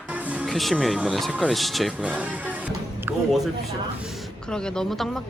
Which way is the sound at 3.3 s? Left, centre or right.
Centre.